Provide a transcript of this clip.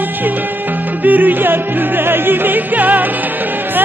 Ki bürüyər ürəyimi qəm.